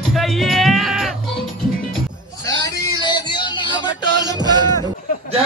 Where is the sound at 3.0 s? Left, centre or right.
Centre.